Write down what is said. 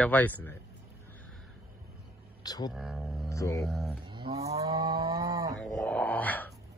やばいっすね。ちょっと。うわ。